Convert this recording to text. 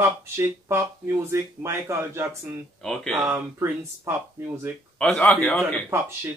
Pop shit, pop music, Michael Jackson, Okay. Prince, pop music. Okay. Trying to pop shit.